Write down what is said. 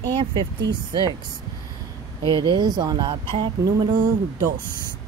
And 56. It is on a pack numero dos.